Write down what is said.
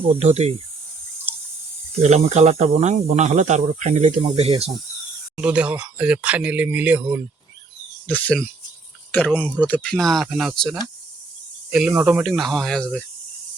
পদ্ধতি। তো এলা আমি কালারটা বোনা হলে তারপরে ফাইনালি তোমাকে দেখে আসুন। তো দেখো, এই যে ফাইনালি মিলে হল, দেখছেন কিরকম মুহূর্তে ফেনা ফেনা হচ্ছে না, এগুলো অটোমেটিক না হওয়া হয়ে আসবে।